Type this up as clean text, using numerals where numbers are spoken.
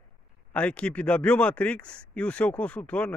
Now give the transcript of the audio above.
A equipe da Biomatrix e o seu consultor, né?